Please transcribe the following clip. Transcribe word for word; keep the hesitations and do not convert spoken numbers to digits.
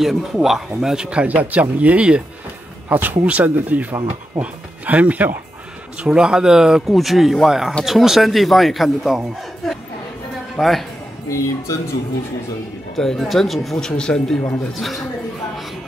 盐铺啊，我们要去看一下蒋爷爷他出生的地方啊！哇，太妙了！除了他的故居以外啊，他出生地方也看得到哦。来，你曾祖父出生的地方。对，你曾祖父出生的地方在这。